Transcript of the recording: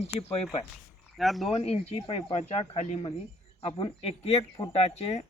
इंची पाईप आहे. या 2 इंची पाईपाच्या खालीमध्ये आपण एक एक फुटाचे.